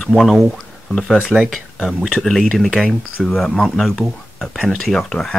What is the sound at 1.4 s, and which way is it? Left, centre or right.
Speech, centre.